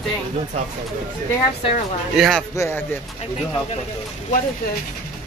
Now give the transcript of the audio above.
They don't have condoms. They have Cerelac. They have, go ahead there. I think I'm gonna get. What is this?